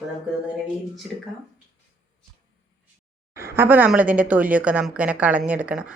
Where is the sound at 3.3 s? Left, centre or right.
Centre.